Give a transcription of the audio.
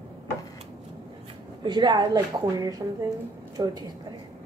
We should have added like corn or something so it tastes better.